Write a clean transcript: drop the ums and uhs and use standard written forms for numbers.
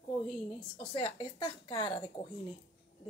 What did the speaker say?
Cojines, o sea, estas caras de cojines.